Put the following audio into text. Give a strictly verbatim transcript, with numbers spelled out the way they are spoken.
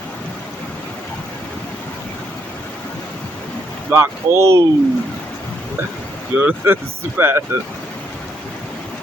Bak ooo. Gördün, süper.